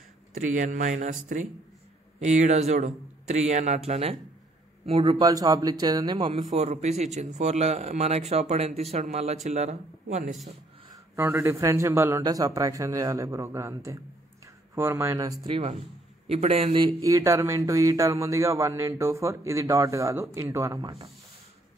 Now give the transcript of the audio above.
3n minus 3. ఈడ చూడు 3n అట్లనే 3 రూపాయలు షాప్లు ఇచ్చేది ఉంది, మమ్మీ 4 రూపీస్ ఇచ్చింది. 4లో మనకి షాప్ వాడు ఎంత ఇస్తాడు? మళ్ళీ చిల్లర 1 ఇస్తాడు. రెండు డిఫరెంట్ సింబల్ ఉంటే సబ్ట్రాక్షన్ చేయాలి బ్రో, అంతే. 4 minus 3 1. ఇప్పుడు ఏంది, ఈ టర్మ్ ఇంటూ ఈ టర్మ్ ఉందిగా, 1 ఇంటూ 4, ఇది డాట్ కాదు ఇంటూ అనమాట.